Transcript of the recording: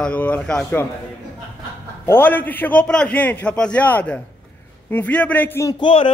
Agora, cá, aqui, ó. Olha o que chegou pra gente, rapaziada. Um virabrequim